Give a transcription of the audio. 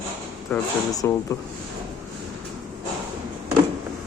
Tertemiz oldu.